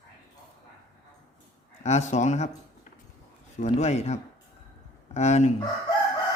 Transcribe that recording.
R 2นะครับ ส่วนด้วยนะครับ R 1